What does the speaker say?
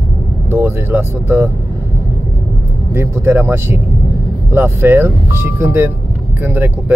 20% din puterea mașinii. La fel și când recuperăm.